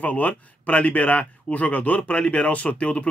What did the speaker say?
Valor para liberar o jogador, para liberar o Soteldo para